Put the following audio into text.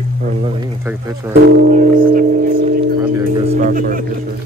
Oh, look, you can take a picture. Might be a good spot for a picture.